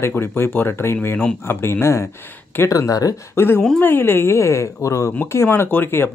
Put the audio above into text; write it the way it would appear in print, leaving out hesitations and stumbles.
காரைக்குடி போய் போகிற ட்ரெயின் வேணும் அப்படின்னு கேட்டிருந்தார். இது உண்மையிலேயே ஒரு முக்கியமான கோரிக்கை.